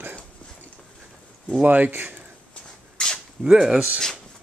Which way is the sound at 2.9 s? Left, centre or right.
Centre.